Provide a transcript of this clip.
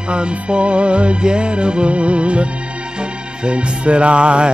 Unforgettable, thinks that I.